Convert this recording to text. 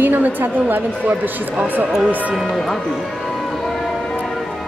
Seen on the 10th and 11th floor, but she's also always seen in the lobby.